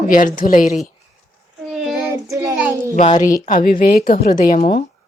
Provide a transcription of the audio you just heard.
వ్యర్థులైరి. వారి అవివేక హృదయము.